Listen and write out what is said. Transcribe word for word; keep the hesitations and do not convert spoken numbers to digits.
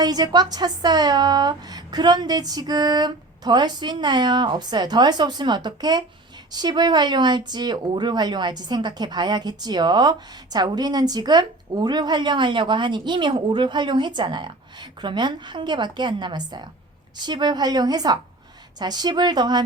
이제 꽉 찼어요. 그런데 지금 더할 수 있나요? 없어요. 더할 수 없으면 어떻게? 십을 활용할지 오를 활용할지 생각해 봐야겠지요. 자, 우리는 지금 오를 활용하려고 하니 이미 오를 활용했잖아요. 그러면 한 개밖에 안 남았어요. 십을 활용해서 자, 십을 더하면